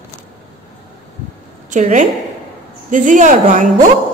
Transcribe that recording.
Children, this is your drawing book.